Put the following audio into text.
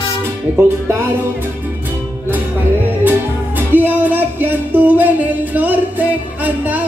Me contaron las paredes y ahora que anduve en el norte andaba.